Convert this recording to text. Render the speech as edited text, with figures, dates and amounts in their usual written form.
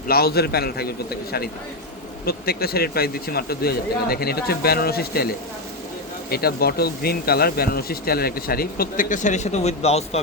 ব্লাউজের প্যানেল থাকবে প্রত্যেকটা শাড়িতে। প্রত্যেকটা শাড়ির প্রাইস দিচ্ছি মাত্র 2000 টাকা। দেখেন, এটা হচ্ছে বেনারসি স্টাইলে, এটা bottle green colour, Banarasi স্টাইলের একটা শাড়ি। প্রত্যেকটা শাড়ির সাথে উইথ ব্লাউজ পাবেন।